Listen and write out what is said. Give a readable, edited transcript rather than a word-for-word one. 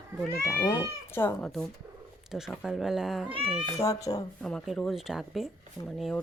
বলে ডাকে কদম। তো সকালবেলা এই যে আমাকে রোজ ডাকবে, মানে ওর।